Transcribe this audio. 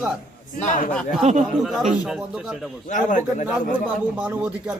না, অন্ধকার, সব অন্ধকার। অ্যাডভোকেট নাজমুল বাবু মানবাধিকার।